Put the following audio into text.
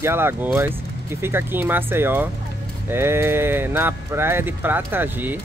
De Alagoas, que fica aqui em Maceió, na praia de Pratagy.